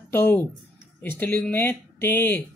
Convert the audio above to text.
तौ, स्त्रीलिंग में ते।